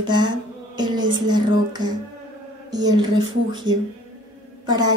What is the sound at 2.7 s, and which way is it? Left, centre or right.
Speech, centre.